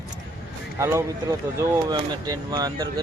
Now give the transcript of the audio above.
હાલો મિત્રો, તો જુઓ હવે અમે ટેન્ટમાં અંદર.